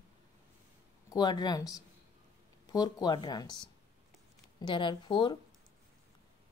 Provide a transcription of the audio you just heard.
Quadrants, four quadrants. There are four.